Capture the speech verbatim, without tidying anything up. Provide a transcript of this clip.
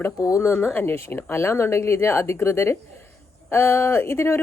പോകുന്നതെന്ന് അന്വേഷിക്കണം. അല്ലാന്നുണ്ടെങ്കിൽ ഇതിന് അധികൃതർ ഇതിനൊരു.